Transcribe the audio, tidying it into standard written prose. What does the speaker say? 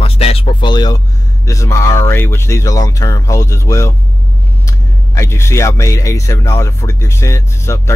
My Stash portfolio. This is my IRA, which these are long-term holds as well. As you see, I've made $87.43. It's up.